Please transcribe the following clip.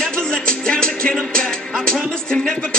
Never let you down again, I'm back. I promise to never.